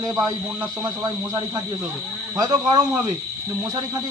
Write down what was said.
বা এই বন্যার সময় সবাই মশারি খাটিয়ে শোবে, হয়তো গরম হবে কিন্তু মশারি খাটিয়ে।